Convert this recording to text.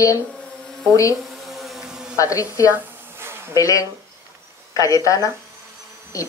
Puri, Patricia, Belén, Cayetana y